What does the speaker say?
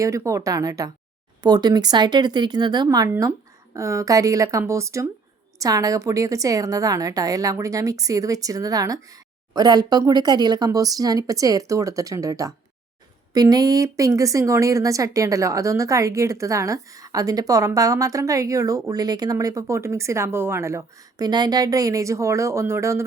ഒരു പോട്ടാണ് കേട്ടോ. പോട്ട് മിക്സായിട്ട് എടുത്തിരിക്കുന്നത് മണ്ണും കരിയില കമ്പോസ്റ്റും ചാണകപ്പൊടിയൊക്കെ ചേർന്നതാണ് കേട്ടോ. എല്ലാം കൂടി ഞാൻ മിക്സ് ചെയ്ത് വെച്ചിരുന്നതാണ്. ഒരല്പം കൂടി കരിയില കമ്പോസ്റ്റ് ഞാനിപ്പോൾ ചേർത്ത് കൊടുത്തിട്ടുണ്ട് കേട്ടോ. പിന്നെ ഈ പിങ്ക് സിങ്കോണി ഇരുന്ന ചട്ടി ഉണ്ടല്ലോ, അതൊന്ന് കഴുകിയെടുത്തതാണ്. അതിന്റെ പുറം ഭാഗം മാത്രം കഴുകിയുള്ളൂ. ഉള്ളിലേക്ക് നമ്മളിപ്പോൾ പോട്ട് മിക്സ് ഇടാൻ പോവുകയാണല്ലോ. പിന്നെ അതിന്റെ ആ ഡ്രെയിനേജ് ഹോള് ഒന്നുകൂടെ ഒന്ന്